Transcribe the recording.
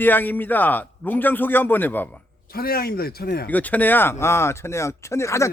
양입니다. 농장 소개 한번 해봐봐. 천혜향입니다. 천혜향. 이거 천혜향. 아, 천혜향. 천혜 가장.